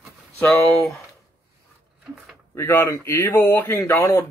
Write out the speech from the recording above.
So, we got an evil-looking Donald